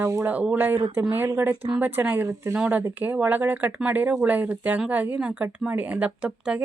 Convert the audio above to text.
ಹುಳ ಹುಳ ಇರುತ್ತೆ ಮೇಲ್ಗಡೆ, ತುಂಬ ಚೆನ್ನಾಗಿರುತ್ತೆ ನೋಡೋದಕ್ಕೆ. ಒಳಗಡೆ ಕಟ್ ಮಾಡಿರೋ ಹುಳ ಇರುತ್ತೆ. ಹಂಗಾಗಿ ನಾನು ಕಟ್ ಮಾಡಿ ದಪ್ಪ ದಪ್ಪದಾಗೆ.